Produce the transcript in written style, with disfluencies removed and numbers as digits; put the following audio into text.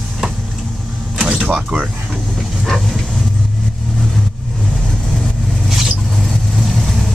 Like clockwork.